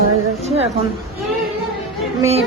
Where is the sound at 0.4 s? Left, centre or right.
Right.